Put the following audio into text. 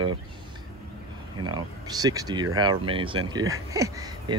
You know, 60 or however many's in here.